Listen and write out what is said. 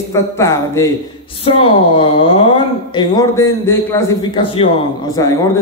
Esta tarde son en orden de clasificación, o sea, en orden.